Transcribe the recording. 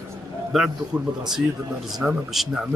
بعد الدخول المدرسي درنا رزنامه باش نعمل.